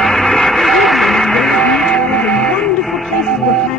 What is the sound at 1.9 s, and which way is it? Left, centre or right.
Music, centre.